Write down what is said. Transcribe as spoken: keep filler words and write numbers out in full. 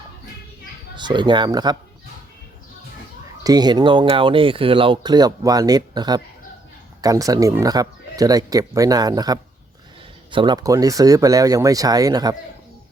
สวยงามนะครับ ที่เห็นเงาเงาๆนี่คือเราเคลือบวานิชนะครับ กันสนิมนะครับ จะได้เก็บไว้นานนะครับ สำหรับคนที่ซื้อไปแล้วยังไม่ใช้นะครับ